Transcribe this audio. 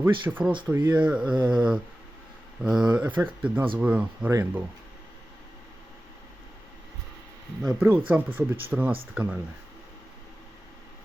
Вище фросту є ефект під назвою Rainbow. Прилад сам по собі 14-канальний.